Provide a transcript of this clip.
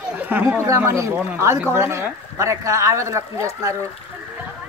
ముంపు గ్రామాన్ని ఆదుకోవాలని వారి యొక్క ఆవేదన వ్యక్తం చేస్తున్నారు.